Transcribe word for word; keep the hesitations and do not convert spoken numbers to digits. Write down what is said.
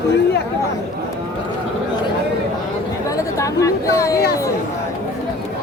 দাম।